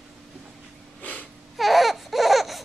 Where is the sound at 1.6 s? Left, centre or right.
Centre.